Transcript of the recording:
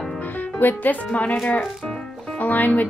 With this monitor aligned with